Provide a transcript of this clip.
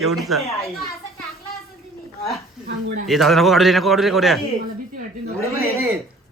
एवढचा. हे दादा, नको काढू रे, नको काढू रे कोऱ्या. मला भीती वाटते. एवढं पण हे नाही.